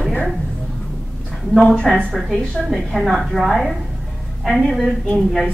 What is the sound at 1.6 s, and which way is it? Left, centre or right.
Speech, centre.